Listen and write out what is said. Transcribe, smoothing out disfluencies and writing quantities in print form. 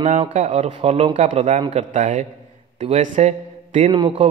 का और फलों का प्रदान करता है। वैसे तीन मुखों।